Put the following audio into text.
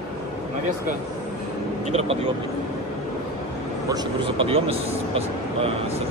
Навеска, гидроподъемник. Больше грузоподъемность.